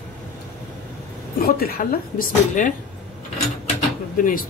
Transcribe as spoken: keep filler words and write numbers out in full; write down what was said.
نحط الحلة، بسم الله، ربنا يستر.